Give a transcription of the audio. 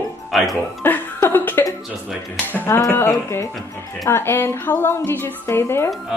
I go. Okay. Just like that. Ah, okay. Okay. And how long did you stay there?